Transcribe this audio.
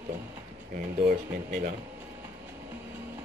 Ito, yung endorsement nila.